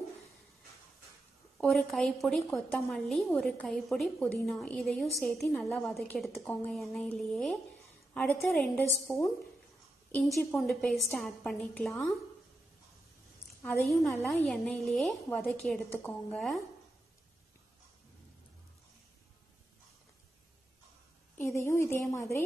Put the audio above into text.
ஒரு கைப்பிடி கொத்தமல்லி, ஒரு கைப்பிடி புதினா, இதையும் சேர்த்து நல்லா வதக்கி எடுத்துக்கோங்க எண்ணெயிலேயே. அடுத்து 2 ஸ்பூன் இஞ்சி பூண்டு பேஸ்ட் ஆட் பண்ணிக்கலாம். அதையும் நல்லா எண்ணெயிலேயே வதக்கி எடுத்துக்கோங்க. இதையும் இதே மாதிரி.